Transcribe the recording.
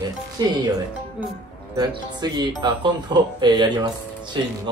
ね、シーンいいよね。うん。じゃあ次、今度、やります。シーンの。